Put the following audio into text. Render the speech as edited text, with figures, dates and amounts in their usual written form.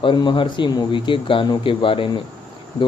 और महर्षि मूवी के गानों के बारे में।